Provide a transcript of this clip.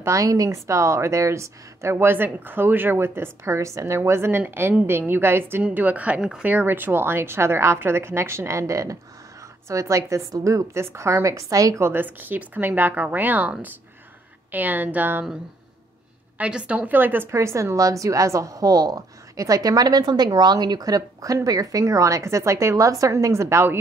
Binding spell, or there wasn't closure with this person. There wasn't an ending. You guys didn't do a cut and clear ritual on each other after the connection ended. So it's like this loop, this karmic cycle, this keeps coming back around. And I just don't feel like this person loves you as a whole. It's like there might have been something wrong and you couldn't put your finger on it, because it's like they love certain things about you.